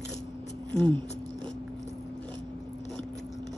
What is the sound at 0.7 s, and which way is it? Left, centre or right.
Speech, centre.